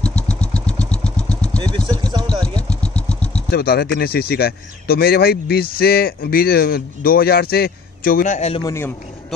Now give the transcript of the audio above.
ये विसल की साउंड आ रही है, तो बता रहा कितने सीसी का है। तो मेरे भाई 20 से 20, 2000 से 24 एल्यूमिनियम। तो।